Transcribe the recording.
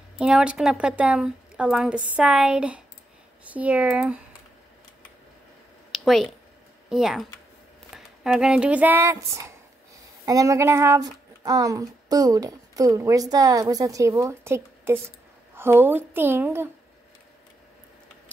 You know, we're just going to put them along the side here. Wait, yeah. And we're going to do that. And then we're going to have food. Food. Where's the table? Take this whole thing.